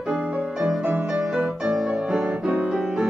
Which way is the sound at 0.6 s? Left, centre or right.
Centre.